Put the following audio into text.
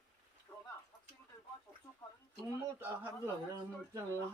그러나 학생들과 접촉하는 국물 딱 하더라. 그러면 있잖아.